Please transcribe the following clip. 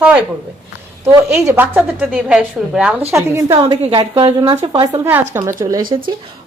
সবাই পড়বে। তো এই যে বাচ্চাদেরটা দিয়ে ভাইয়া শুরু করে, আমাদের সাথে কিন্তু আমাদেরকে গাইড করার জন্য আছে ফয়সাল ভাই। আজকে আমরা চলে এসেছি।